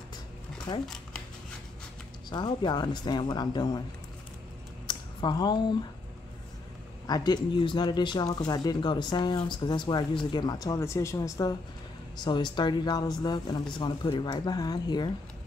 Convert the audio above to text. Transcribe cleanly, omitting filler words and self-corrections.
Okay. So I hope y'all understand what I'm doing. For home, I didn't use none of this, y'all, because I didn't go to Sam's, because that's where I usually get my toilet tissue and stuff. So it's $30 left, and I'm just going to put it right behind here.